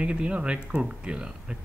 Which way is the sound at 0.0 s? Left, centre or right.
Right.